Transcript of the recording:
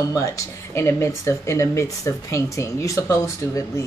Much in the midst of painting. You're supposed to, at least.